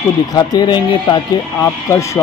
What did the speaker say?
दिखाते रहेंगे ताकि आपका।